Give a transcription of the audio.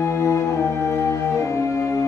(no speech)